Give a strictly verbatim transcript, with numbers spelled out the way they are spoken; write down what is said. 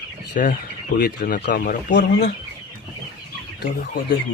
Це повітряна камера порвана. То виходить.